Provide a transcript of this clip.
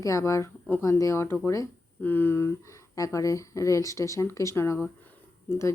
আবার ওখান দিয়ে অটো করে একবারে রেল স্টেশন কৃষ্ণনগর। তো।